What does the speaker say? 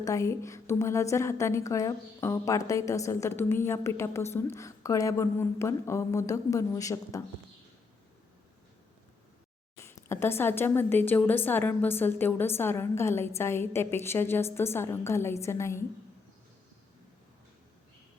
आहे. तुम्हाला जर हाताने कळ्या पाडता येत असेल तर तुम्ही या पिठापासून कळ्या बनवून पण मोदक बनवू शकता. आता साच्यामध्ये जेवढं सारण बसेल तेवढं सारण घालायचं आहे, त्यापेक्षा जास्त सारण घालायचं नाही.